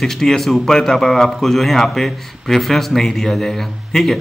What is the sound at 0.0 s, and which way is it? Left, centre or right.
A man's voice, centre.